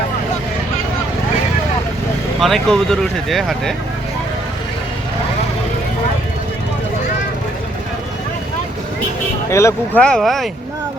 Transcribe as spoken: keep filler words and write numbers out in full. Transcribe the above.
অনেক কবুতর উঠেছে হাটে। এগুলো কুখা ভাই?